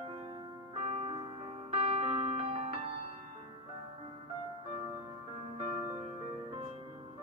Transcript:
(no speech)